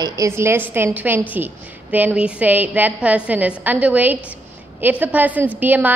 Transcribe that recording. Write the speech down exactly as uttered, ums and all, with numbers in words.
is less than twenty, then we say that person is underweight. If the person's B M I